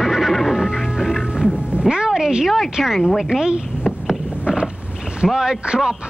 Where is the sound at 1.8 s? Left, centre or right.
Right.